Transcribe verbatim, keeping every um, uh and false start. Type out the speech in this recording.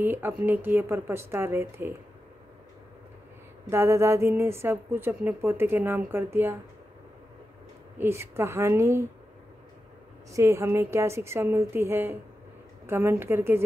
अपने किए पर पछता रहे थे। दादा दादी ने सब कुछ अपने पोते के नाम कर दिया। इस कहानी से हमें क्या शिक्षा मिलती है, कमेंट करके।